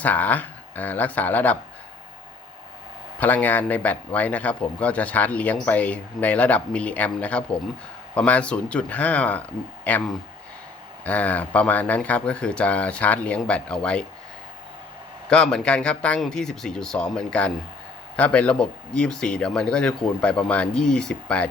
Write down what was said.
ษาระดับ พลังงานในแบตไว้นะครับผมก็จะชาร์จเลี้ยงไปในระดับมิลลิแอมนะครับผมประมาณ 0.5 แอม ประมาณนั้นครับก็คือจะชาร์จเลี้ยงแบตเอาไว้ ก็เหมือนกันครับตั้งที่ 14.2 เหมือนกัน ถ้าเป็นระบบ 24 เดี๋ยวมันก็จะคูณไปประมาณ